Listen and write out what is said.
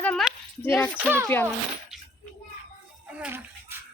Xerox చూపియాలంట.